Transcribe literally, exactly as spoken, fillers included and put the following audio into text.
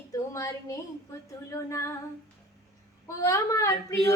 তোমার নেই কো তুলনা, ও আমার প্রিয়।